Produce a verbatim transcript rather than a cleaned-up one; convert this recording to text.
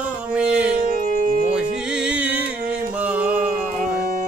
নামের মহিমা।